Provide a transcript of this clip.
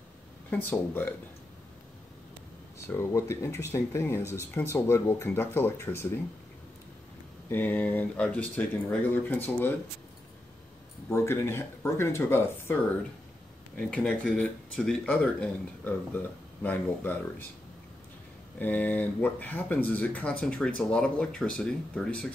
Pencil lead. So what the interesting thing is, is pencil lead will conduct electricity. And I've just taken regular pencil lead, broke it into about a third, and connected it to the other end of the 9-volt batteries. And what happens is it concentrates a lot of electricity, 36